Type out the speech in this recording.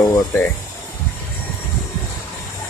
Wote.